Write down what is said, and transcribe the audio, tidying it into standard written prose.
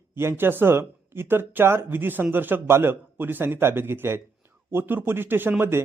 यांच्यासह इतर चार विधी संघर्षक बालक पोलिसांनी ताब्यात घेतले आहेत. ओतूर पोलीस स्टेशनमध्ये.